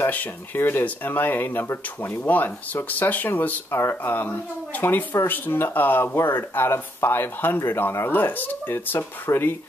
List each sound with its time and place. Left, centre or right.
0.0 s speech: left